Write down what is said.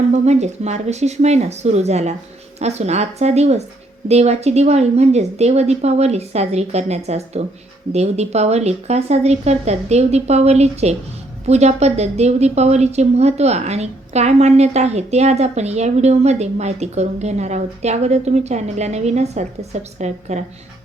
म्हणजेच मार्गशीर्ष महिना सुरू झाला असून आजचा दिवस देवाची दिवाळी म्हणजेच देवदीपावली साजरी करण्याचा असतो. देवदीपावली का साजरी करतात, देवदीपावलीचे पूजा पद्धत, देवदीपावलीचे महत्त्व आणि काय मान्यता आहे ते आज आपण या व्हिडिओमध्ये माहिती करून घेणार आहोत. त्या अगोदर तुम्ही चॅनलला नवीन असाल तर सबस्क्राईब करा.